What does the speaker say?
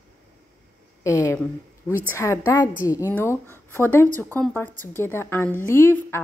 with her daddy, you know, for them to come back together and live.